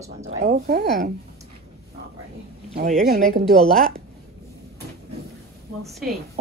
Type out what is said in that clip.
Ones away. Okay. Alrighty. Oh, you're gonna make them do a lap? We'll see.